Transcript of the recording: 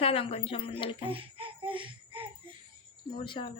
ప్రసాదం కొంచెం ముందరికి. 3 సార్లు.